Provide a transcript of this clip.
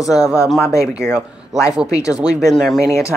Of my baby girl, Life with Peaches. We've been there many a time.